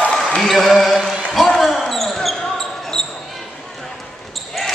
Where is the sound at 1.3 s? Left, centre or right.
Centre.